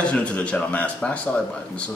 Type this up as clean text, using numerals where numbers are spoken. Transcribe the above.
Guys new to the channel, man, smash that like button.